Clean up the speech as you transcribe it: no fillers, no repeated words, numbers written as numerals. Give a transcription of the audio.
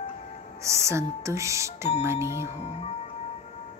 संतुष्ट मनी हो।